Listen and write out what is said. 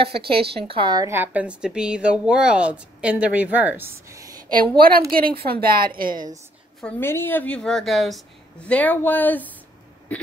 Clarification card happens to be the World in the reverse. And what I'm getting from that is, for many of you Virgos, there was